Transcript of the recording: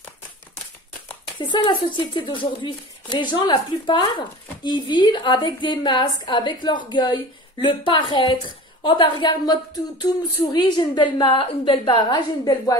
C'est ça la société d'aujourd'hui. Les gens, la plupart, ils vivent avec des masques, avec l'orgueil, le paraître. Oh ben regarde, moi tout me sourit, j'ai une belle baraque, j'ai une belle voiture.